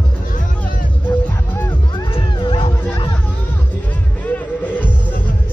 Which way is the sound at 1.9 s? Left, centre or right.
Left.